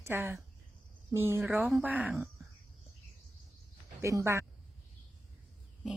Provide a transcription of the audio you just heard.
จะ มีร้องบ้าง เป็นบาง